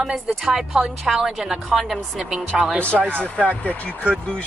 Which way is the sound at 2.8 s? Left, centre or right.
Left.